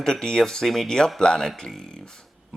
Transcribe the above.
To TFC Media Planet Leaf.